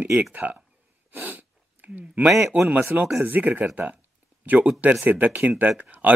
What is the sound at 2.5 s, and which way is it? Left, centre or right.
Speech, right.